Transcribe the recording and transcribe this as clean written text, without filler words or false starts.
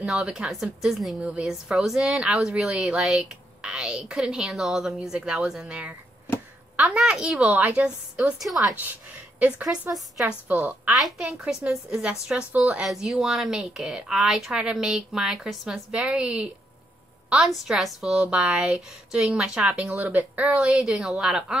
Know if it counts, some Disney movies. Frozen, I was really like, I couldn't handle all the music that was in there. I'm not evil, it was too much. Is Christmas stressful? I think Christmas is as stressful as you want to make it. I try to make my Christmas very unstressful by doing my shopping a little bit early, doing a lot of